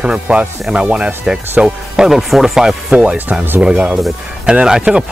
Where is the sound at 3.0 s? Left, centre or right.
Right.